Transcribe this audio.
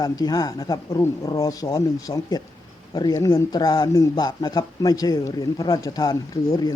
การที่5นะครับรุ่นรศ127เหรียญเงินตรา1 บาทนะครับไม่ใช่เหรียญพระราชทานหรือเหรียญ